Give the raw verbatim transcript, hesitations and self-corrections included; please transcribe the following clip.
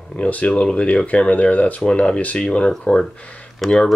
And you'll see a little video camera there. That's when obviously you want to record. When you are